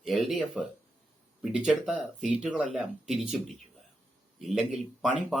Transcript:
LDF പിടിച്ചെടുത്ത സീറ്റുകളെല്ലാം തിരിച്ചു പിടിക്കുക, ഇല്ലെങ്കിൽ പണി.